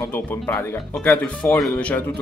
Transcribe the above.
Dopo, in pratica. Ho creato il foglio dove c'era tutto.